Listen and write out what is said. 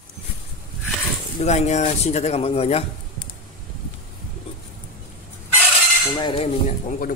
Đức Anh xin chào tất cả mọi người nhé. Hôm nay ở đây mình lại có một con.